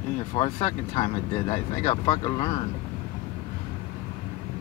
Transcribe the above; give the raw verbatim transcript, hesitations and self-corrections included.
And for the second time I did, I think I fucking learned.